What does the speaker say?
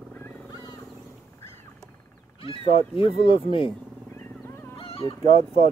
You thought evil of me, yet God thought